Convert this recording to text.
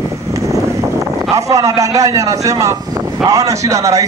Afu anadanganya, anasema hawana shida na rais.